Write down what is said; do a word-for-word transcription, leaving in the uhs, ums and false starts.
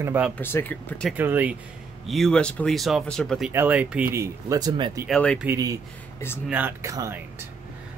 About particularly you as a police officer, but the L A P D. Let's admit, the L A P D is not kind.